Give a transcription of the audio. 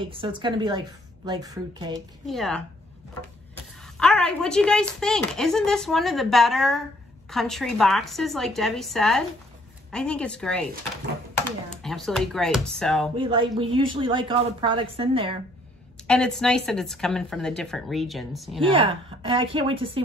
So it's going to be like fruitcake. Yeah. All right, what'd you guys think? Isn't this one of the better country boxes, like Debbie said? I think it's great. Yeah. Absolutely great. So we usually like all the products in there. And it's nice that it's coming from the different regions, you know? Yeah. I can't wait to see